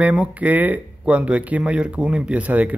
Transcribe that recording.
Vemos que cuando x es mayor que 1 empieza a decrecer.